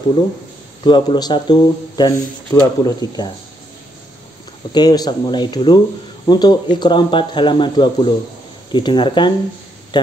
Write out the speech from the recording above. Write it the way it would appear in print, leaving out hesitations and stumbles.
21, dan 23. Oke, Ustadz mulai dulu untuk Iqra 4 halaman 20. Didengarkan dan